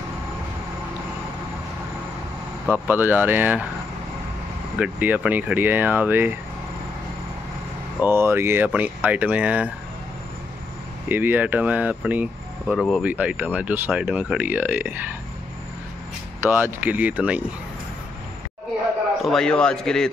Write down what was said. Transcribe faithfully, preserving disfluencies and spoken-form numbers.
पापा तो जा रहे हैं, गड्डी अपनी खड़ी है यहाँ पे। और ये अपनी आइटमें हैं, ये भी आइटम है अपनी और वो भी आइटम है जो साइड में खड़ी है ये। तो आज के लिए इतना ही। तो भाइयों आज के लिए।